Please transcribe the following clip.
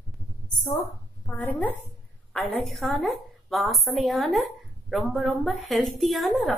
So பாருங்க, அழகான வாசனையான ரொம்ப ரொம்ப ஹெல்த்தியான.